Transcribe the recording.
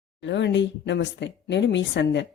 Hello అండి, నమస్తే. నేను మీ సంధ్య.